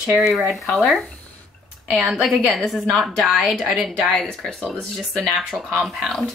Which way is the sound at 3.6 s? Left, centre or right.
Centre.